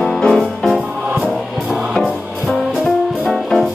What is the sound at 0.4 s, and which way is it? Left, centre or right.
Music, centre.